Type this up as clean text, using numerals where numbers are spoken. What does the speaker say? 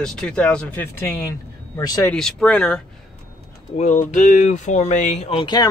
This 2015 Mercedes Sprinter will do for me on camera.